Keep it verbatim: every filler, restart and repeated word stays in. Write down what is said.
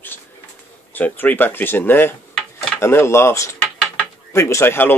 So three batteries in there, and they'll last. People say, how long?